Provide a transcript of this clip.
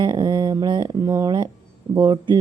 നമ്മളെ മോളെ ബോട്ടിൽ.